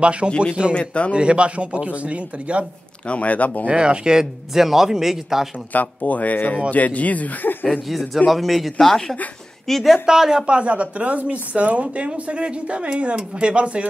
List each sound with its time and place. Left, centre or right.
0.0 s speech: right
0.7 s speech: left
1.1 s speech: right
3.1 s speech: left
3.7 s speech: centre
5.7 s speech: left
8.3 s a man's voice: centre
10.0 s speech: centre
10.4 s speech: right